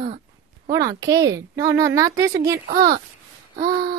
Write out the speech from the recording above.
Hold on, Kaden. No, no, not this again.